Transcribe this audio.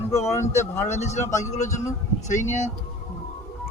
বাড়িতে ভাঁড় বেঁধেছিলাম পাখিগুলোর জন্য, সেই নিয়ে।